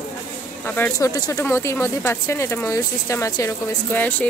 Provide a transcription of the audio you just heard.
আবার ছোট ছোট মতির মধ্যে পাচ্ছেন, এটা ময়ূর সিস্টেম আছে, এরকম স্কোয়ার শেপ।